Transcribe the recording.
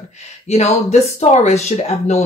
You know, this Taurus should have known.